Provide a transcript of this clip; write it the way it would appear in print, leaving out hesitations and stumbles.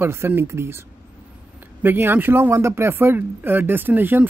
increase, making IIM Shillong one of the preferred destination